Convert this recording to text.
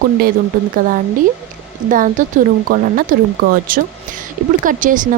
ఉండేది ఉంటుంది కదా అండి, దాంతో తురుముకోనన్నా తురుముకోవచ్చు. ఇప్పుడు కట్ చేసిన